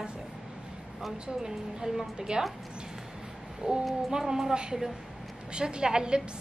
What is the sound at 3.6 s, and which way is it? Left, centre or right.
Speech, right.